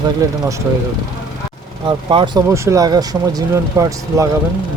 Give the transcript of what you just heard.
থাকলে এটা নষ্ট হয়ে যাবে। আর পার্টস অবশ্যই লাগার সময় জেনুইন পার্টস লাগাবেন।